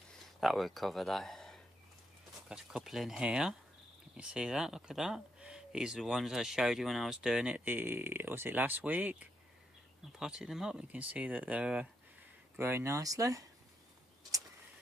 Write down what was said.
That will cover though. Got a couple in here. Can you see that? Look at that. These are the ones I showed you when I was doing it, was it last week? I potted them up. You can see that they're growing nicely.